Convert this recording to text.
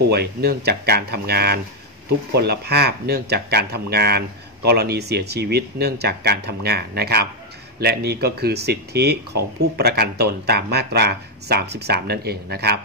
ป่วยเนื่องจากการทำงาน ทุพพลภาพเนื่องจากการทำงาน กรณีเสียชีวิตเนื่องจากการทำงานนะครับ และนี่ก็คือสิทธิของผู้ประกันตนตามมาตรา 33 นั่นเองนะครับ